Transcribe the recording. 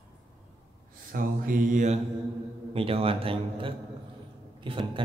Sau khi mình đã hoàn thành các cái phần căn.